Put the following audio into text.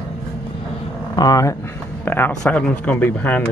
All right, the outside one's going to be behind the